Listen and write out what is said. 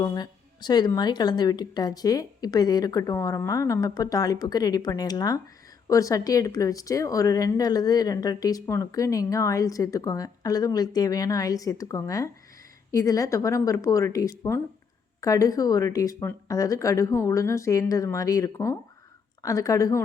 So இது மாதிரி கலந்து விட்டுக்கிட்டாச்சு. இப்போ இது இருக்கட்டும் ஓரமாக. நம்ம இப்போ தாளிப்புக்கு ரெடி பண்ணிடலாம். ஒரு சட்டி அடுப்பில் வச்சுட்டு ஒரு 2 அல்லது 2.5 டீஸ்பூனுக்கு நீங்கள் ஆயில் சேர்த்துக்கோங்க, அல்லது உங்களுக்கு தேவையான ஆயில் சேர்த்துக்கோங்க. இதில் துவரம்பருப்பு 1 டீஸ்பூன், கடுகு 1 டீஸ்பூன், அதாவது கடுகும் உளுந்தும் சேர்ந்தது மாதிரி இருக்கும். அந்த கடுகும்.